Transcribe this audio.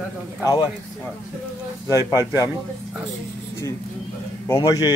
Ah ouais. Vous n'avez pas le permis? Ah, si. Bon, moi j'ai.